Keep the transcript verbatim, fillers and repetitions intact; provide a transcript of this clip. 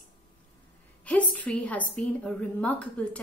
History has been a remarkable